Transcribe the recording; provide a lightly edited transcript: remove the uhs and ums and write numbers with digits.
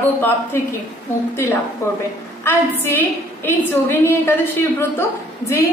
পাপ থেকে মুক্তি লাভ করবে। আর যে এই যোগিনী একাদশীর ব্রত যে